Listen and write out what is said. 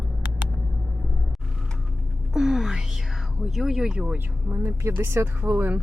Ой, ой-ой-ой, у мене 50 хвилин.